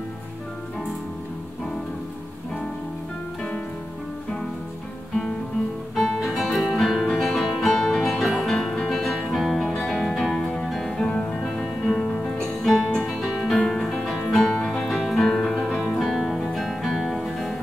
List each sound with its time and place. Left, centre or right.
6.2 s music: centre
9.8 s music: centre
11.0 s music: centre
12.6 s music: centre
13.5 s music: centre
14.9 s music: centre